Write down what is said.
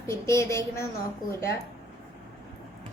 Fit ചെയ്തേക്കണത് നോക്കൂല.